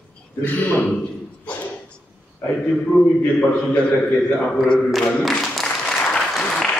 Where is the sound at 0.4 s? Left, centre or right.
Left.